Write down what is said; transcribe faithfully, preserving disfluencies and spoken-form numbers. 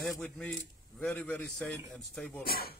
I have with me very, very sane and stable